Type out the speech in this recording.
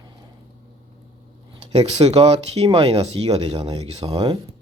X가 t-2가 되잖아, 여기서.